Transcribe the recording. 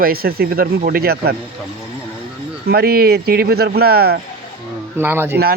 వైఎస్ఆర్సీపీ తరఫున పోటీ చేస్తున్నారు. మరి టీడీపీ తరఫున నానాజీ.